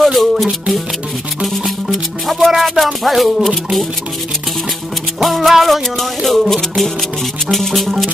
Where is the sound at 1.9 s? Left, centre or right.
Centre.